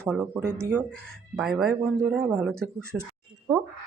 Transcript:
Follow করে দিও। Bye bye বন্ধুরা, ভালো থেকো, সুস্থ থেকো।